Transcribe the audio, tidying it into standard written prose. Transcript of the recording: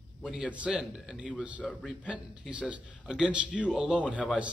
When he had sinned and he was repentant, he says, "Against you alone have I